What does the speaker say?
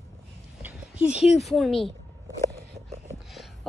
He's here for me.